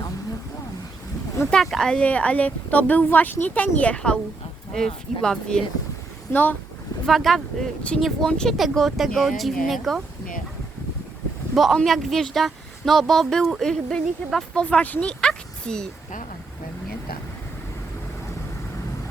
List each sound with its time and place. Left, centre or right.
1.6 s speech: centre
6.3 s speech: left
7.0 s speech: centre
11.5 s speech: centre
14.6 s speech: centre
15.2 s a sound: centre